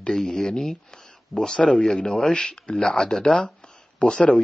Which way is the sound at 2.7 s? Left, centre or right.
Centre.